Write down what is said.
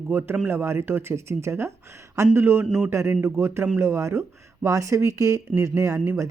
గోత్రముల వారితో చర్చించగా అందులో 102 గోత్రముల వారు వాసవికే నిర్ణయాన్ని.